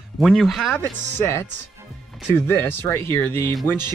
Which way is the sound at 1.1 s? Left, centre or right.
Left.